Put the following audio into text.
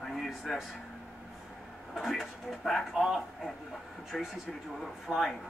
I need is this. Bitch, get back off, Andy. Tracy's gonna do a little flying.